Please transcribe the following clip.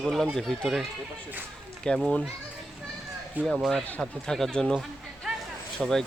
বললাম যে ভিতরে কেমন কি, আমার সাথে থাকার জন্য সবাই।